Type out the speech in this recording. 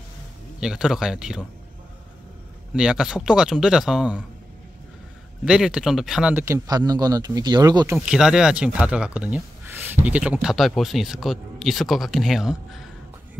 얘가 들어가요, 뒤로. 근데 약간 속도가 좀 느려서 내릴 때 좀 더 편한 느낌 받는 거는 좀 이렇게 열고 좀 기다려야 지금 다 들어갔거든요. 이게 조금 답답해 볼 수 있을 것 같긴 해요.